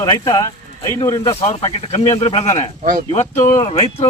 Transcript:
ರೈತ 500ರಿಂದ 1000 ಪ್ಯಾಕೆಟ್ ಕಮ್ಮಿ ಅಂದ್ರೆ ಬೆಳೆದಾನೆ. ಇವತ್ತು ರೈತರು.